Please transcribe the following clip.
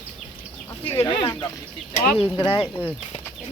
เอาที่อื่นไหมล่ะ ที่อื่นก็ได้เออ